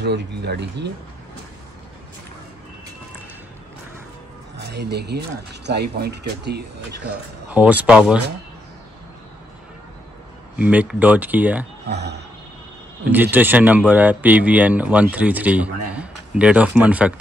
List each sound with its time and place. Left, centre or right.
0.0 s speech: right
4.6 s speech: right
7.0 s speech: centre
10.6 s speech: centre
11.9 s speech: right
13.0 s speech: centre